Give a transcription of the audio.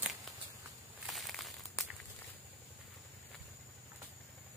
(no speech)